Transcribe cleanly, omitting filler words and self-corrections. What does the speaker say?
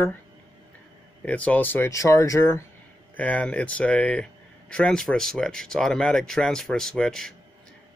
It's also a charger, and it's a transfer switch. It's automatic transfer switch.